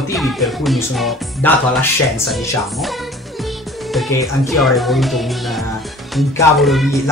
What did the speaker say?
Motivi per cui mi sono dato alla scienza, diciamo, perché anch'io avrei voluto un cavolo di.